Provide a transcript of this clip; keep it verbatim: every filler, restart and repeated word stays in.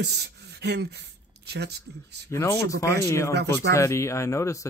And jet skis. You know what's funny, Uncle Teddy? I noticed.